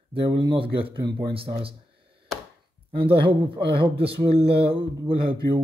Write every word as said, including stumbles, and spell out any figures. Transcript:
They will not get pinpoint stars. And I hope I hope this will, uh, will help you.